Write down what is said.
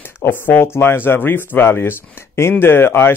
of fault lines and rift valleys in the